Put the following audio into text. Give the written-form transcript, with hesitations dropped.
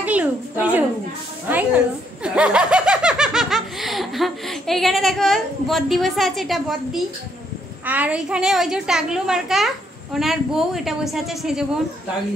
টাকলু, high করো। এইখানে দেখো বদ্দি বসে আছে, এটা বদ্দি। আর ওইখানে ওই যে টাকলু মার্কা ওনার বউ, এটা বসে আছে সেজো বোন।